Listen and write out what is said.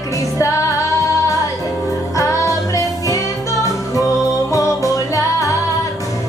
Cristal, aprendiendo cómo volar.